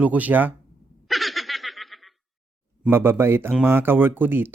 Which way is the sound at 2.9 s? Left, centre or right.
Right.